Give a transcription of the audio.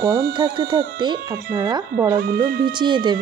গরম থাকতে থাকতে আপনারা বড়াগুলো ভিজিয়ে দেবেন।